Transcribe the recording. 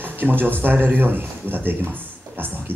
気持ちを伝えられるように歌っていきます。ラスト。